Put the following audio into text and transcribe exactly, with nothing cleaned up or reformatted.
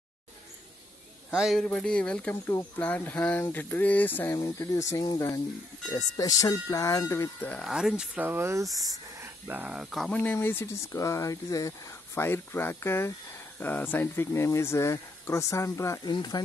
Hi everybody, welcome to Plant Hunt. Today I am introducing the a special plant with uh, orange flowers. The common name is it is uh, it is a firecracker. Uh, scientific name is uh, Crossandra.